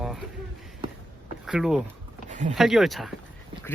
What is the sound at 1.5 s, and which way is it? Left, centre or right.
Speech, centre.